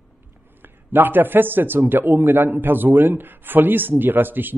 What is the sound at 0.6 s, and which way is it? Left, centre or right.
A man's voice, right.